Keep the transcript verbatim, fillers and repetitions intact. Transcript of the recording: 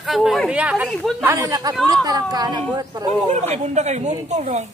Uy, Ano, nakagulat na lang ka, nagulat para. Oh, kay bunda kay montol ra.